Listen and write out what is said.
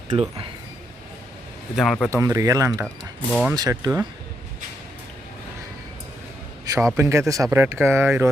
ఇది 49 రియల్ అంట. బాగుంది షర్టు. షాపింగ్కి అయితే సపరేట్గా ఈరోజు.